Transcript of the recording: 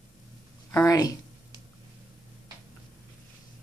Alrighty.